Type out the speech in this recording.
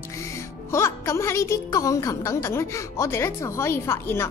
好啦，咁喺呢啲鋼琴等等咧，我哋咧就可以發現啦。